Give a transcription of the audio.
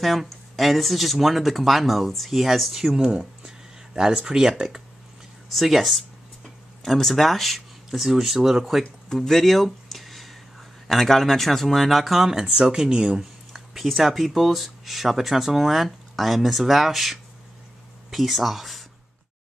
Him. And this is just one of the combined modes. He has two more. That is pretty epic. So yes, I'm Mr. Vash. This is just a little quick video. And I got him at TransformerLand.com, and so can you. Peace out, peoples. Shop at Transformerland. I am Mr. Vash. Peace off.